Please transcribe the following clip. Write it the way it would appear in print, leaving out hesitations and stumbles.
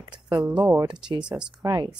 The Lord Jesus Christ.